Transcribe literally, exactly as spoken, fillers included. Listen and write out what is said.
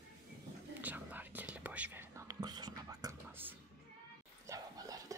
Camlar kirli, boş verin, onun kusuruna bakılmaz. Lavaboları da